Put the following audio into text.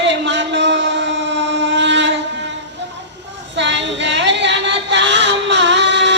ಮಲ್ಲೋ ಸಂಗಯ್ಯನ ತಮ್ಮ.